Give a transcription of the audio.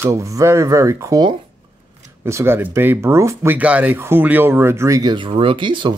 So very, very cool. We also got a Babe Ruth. We got a Julio Rodriguez rookie. So